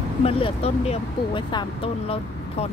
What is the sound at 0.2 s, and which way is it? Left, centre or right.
Speech, left.